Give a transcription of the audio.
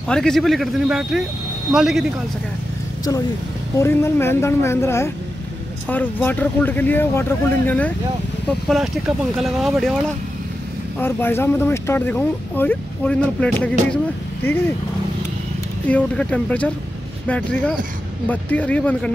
और किसी पे लिखते नहीं, बैटरी मालिक ही निकाल सके। चलो जी, ओरिजिनल महिंद्रा महिंद्रा है और वाटर कूल्ड के लिए water cooled engine है, तो प्लास्टिक का पंखा लगा हुआ बढ़िया वाला। और भाई साहब मैं तुम्हें स्टार्ट दिखाऊँ, और ओरिजिनल प्लेट लगी हुई इसमें, ठीक है जी। ये उठ का टेम्परेचर, बैटरी का बत्ती, और ये बंद करना।